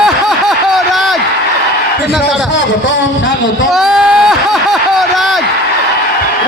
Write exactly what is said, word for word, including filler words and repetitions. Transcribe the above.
রাজ না তারা। স্বাগতম। স্বাগত। ও রাজ।